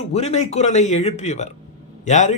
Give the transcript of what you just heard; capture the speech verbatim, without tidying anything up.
உரிமை குரலை எழுப்பியவர் யாரு?